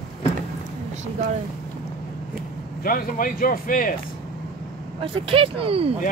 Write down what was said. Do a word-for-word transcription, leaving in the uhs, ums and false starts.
She got it. Jonathan, mind your face. Oh, it's a kitten. Yeah.